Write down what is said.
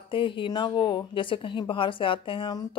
आते ही ना वो जैसे कहीं बाहर से आते हैं हम। तो।